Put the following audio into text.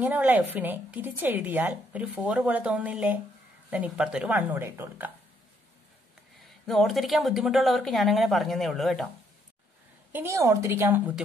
ഇങ്ങനെയുള്ള എഫിനെ തിരിച്ചെഴുതിയാൽ ഒരു 4 പോലെ തോന്നില്ലേ? Then ഇപ്പുറത്തൊരു 1 കൂടെ ഇട്ട് കൊടുക്കാം. ഇത് ഓർത്തിരിക്കാൻ ബുദ്ധിമുട്ടുള്ളവർക്ക് ഞാനങ്ങനെ പറഞ്ഞതേ ഉള്ളൂ കേട്ടോ. ഇനി ഓർത്തിരിക്കാൻ.